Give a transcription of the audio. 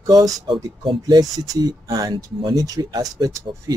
Because of the complexity and monetary aspects of it.